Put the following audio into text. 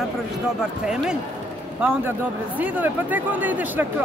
Napraviš dobar temelj, pa onda dobre zidove, pa tek onda ideš na krov.